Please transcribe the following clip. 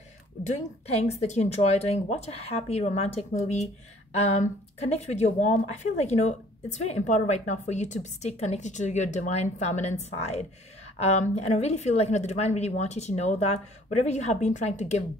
Doing things that you enjoy doing, watch a happy romantic movie, connect with your warm. I feel like, you know, it's very important right now for you to stay connected to your divine feminine side. And I really feel like, you know, the divine really wants you to know that whatever you have been trying to give